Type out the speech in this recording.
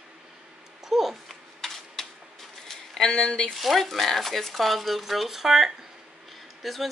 Cool. And then the fourth mask is called the Rose Heart. This one